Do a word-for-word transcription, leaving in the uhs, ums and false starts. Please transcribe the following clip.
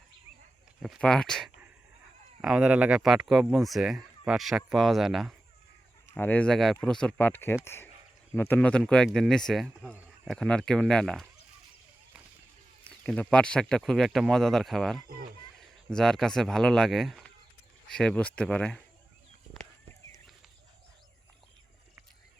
পাট আমাদের এলাকায় পাট কম বুনছে, পাট শাক পাওয়া যায় না। আর এই জায়গায় প্রচুর পাট ক্ষেত, নতুন নতুন কয়েকদিন নিচে, এখন আর কেউ নেয় না। কিন্তু পাট শাকটা খুবই একটা মজাদার খাবার, যার কাছে ভালো লাগে সে বুঝতে পারে।